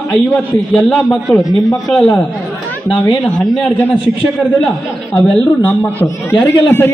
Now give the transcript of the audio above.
50 ಎಲ್ಲ ಮಕ್ಕಳು ನಿಮ್ಮ ಮಕ್ಕಳಲ್ಲ, ನಾವೇನು 12 ಜನ ಶಿಕ್ಷಕರಿದಿಲ್ಲ, ಅವೆಲ್ಲರೂ ನಮ್ಮ ಮಕ್ಕಳು. ಯಾರಿಗೆಲ್ಲ ಸರಿ?